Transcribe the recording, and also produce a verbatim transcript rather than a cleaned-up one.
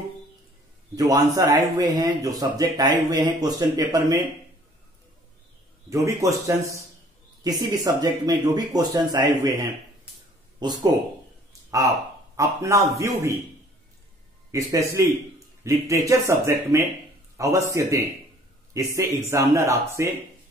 जो आंसर आए हुए हैं, जो सब्जेक्ट आए हुए हैं क्वेश्चन पेपर में, जो भी क्वेश्चंस किसी भी सब्जेक्ट में जो भी क्वेश्चंस आए हुए हैं उसको आप अपना व्यू भी specially literature subject में अवश्य दें। इससे एग्जामिनर आपसे।